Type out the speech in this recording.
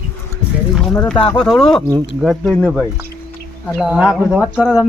ગરીબ અમે તો તાકો થોડું. ગતું જ ને ભાઈ. અલા, વાત કરો તમે.